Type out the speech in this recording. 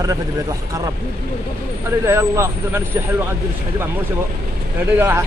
في هذه البلاد وحق الرب. لا اله الا الله، خدم معنا شي حل ولا غندير شي حاجة ما عمرو شافها. لا.